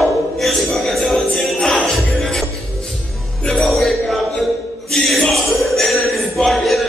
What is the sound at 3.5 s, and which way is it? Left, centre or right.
Music, centre.